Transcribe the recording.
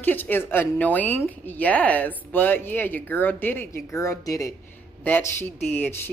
Shrinkage is annoying, yes, but yeah, your girl did it. Your girl did it. That she did. She